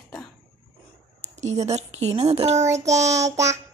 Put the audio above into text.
Ida dar kina dar.